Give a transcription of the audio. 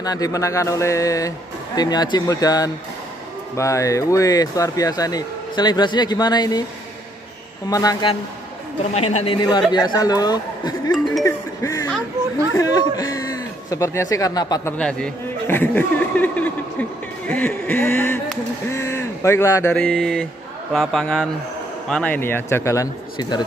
Dimenangkan oleh timnya Cimul dan Baik. Wih, luar biasa nih. Selebrasinya gimana ini? Memenangkan permainan ini luar biasa loh. Ampun, ampun. Sepertinya sih karena partnernya sih. Baiklah, dari lapangan mana ini ya? Jagalan Sidoarjo.